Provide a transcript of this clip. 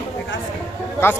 কাজ।